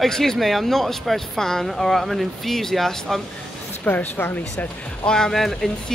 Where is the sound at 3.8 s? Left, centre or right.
Left.